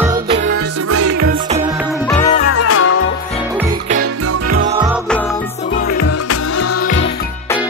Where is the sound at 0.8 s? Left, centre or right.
Right.